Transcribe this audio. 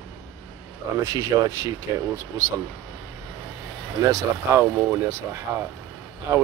راه ماشي جاو هادشي وصل. الناس راه قاوموا، الناس راه.